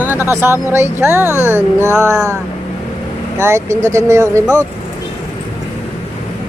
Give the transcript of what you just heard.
Mga nakasamurai dyan, kahit pindutin mo yung remote.